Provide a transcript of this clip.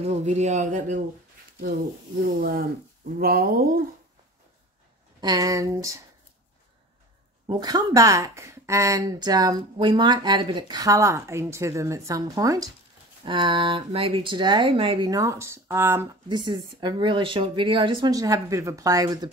Little video of that little roll, and we'll come back and we might add a bit of colour into them at some point. Maybe today, maybe not. This is a really short video. I just want you to have a bit of a play with the